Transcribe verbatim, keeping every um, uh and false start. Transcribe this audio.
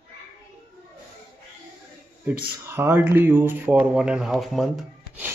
It's hardly used for one and a half month.